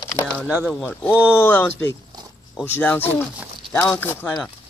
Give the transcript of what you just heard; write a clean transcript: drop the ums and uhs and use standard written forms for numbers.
Now another one. Oh, that one's big. Oh, that one's gonna, that one can climb out.